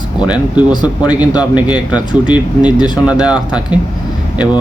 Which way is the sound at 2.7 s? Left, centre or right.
Centre.